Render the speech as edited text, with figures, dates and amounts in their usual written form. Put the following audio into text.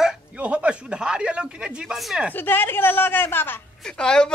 यो पर सुधार एलो कि नहीं जीवन में? सुधर गेल लगे बाबा। आयो।